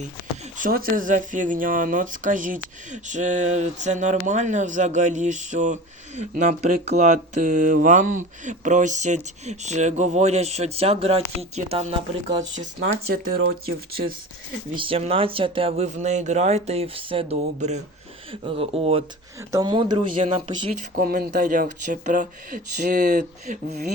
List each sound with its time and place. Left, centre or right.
0.5 s speech: right
14.8 s speech: right
20.9 s speech: right